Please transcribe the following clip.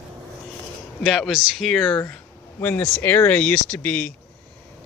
That was here when this area used to be.